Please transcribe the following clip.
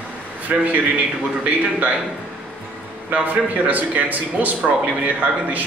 From here you need to go to date and time. Now from here, as you can see, most probably when you're having the issue,